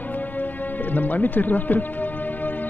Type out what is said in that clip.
என்ன மன்னிச்சிடுறா.